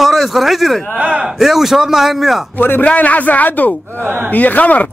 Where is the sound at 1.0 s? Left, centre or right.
Right.